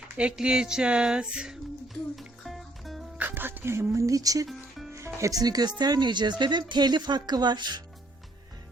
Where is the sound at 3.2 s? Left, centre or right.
Right.